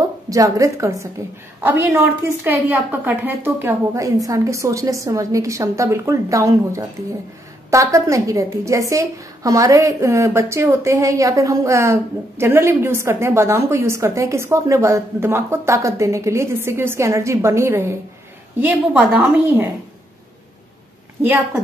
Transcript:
जागृत कर सके। अब ये नॉर्थ ईस्ट का एरिया आपका कट है तो क्या होगा, इंसान के सोचने समझने की क्षमता बिल्कुल डाउन हो जाती है, ताकत नहीं रहती। जैसे हमारे बच्चे होते हैं या फिर हम जनरली यूज करते हैं, बादाम को यूज करते हैं किसको, अपने दिमाग को ताकत देने के लिए, जिससे कि उसकी एनर्जी बनी रहे। ये वो बादाम ही है, ये आपका।